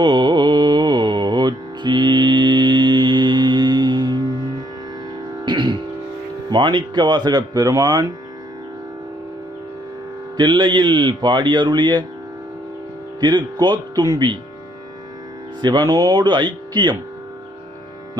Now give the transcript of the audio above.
போற்றி. மாணிக்கவாசகப் பெருமான் தில்லையில் பாடியருளிய திருக்கோத்தும்பி சிவனோடு ஐக்கியம்.